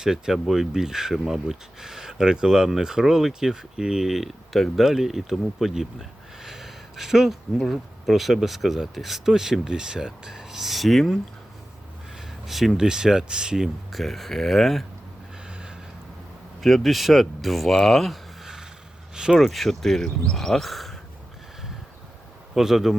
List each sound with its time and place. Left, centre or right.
0.0 s speech: centre
12.5 s speech: centre
13.9 s speech: centre
15.4 s a sound: centre
16.6 s speech: centre
19.1 s speech: centre
19.4 s speech: centre
22.5 s speech: centre